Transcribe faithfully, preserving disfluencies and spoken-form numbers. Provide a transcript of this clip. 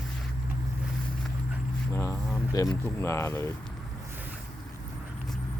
น้ำเต็มทุ่งนาเลย